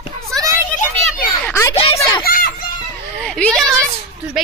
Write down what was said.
Son hareketimi yapıyorum. Arkadaşlar, videomuz dur.